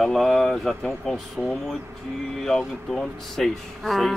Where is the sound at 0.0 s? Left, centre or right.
Centre.